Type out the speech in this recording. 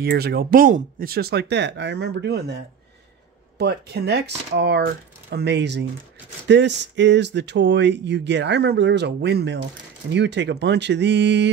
Years ago. Boom! It's just like that. I remember doing that. But K'Nex are amazing. This is the toy you get. I remember there was a windmill, and you would take a bunch of these.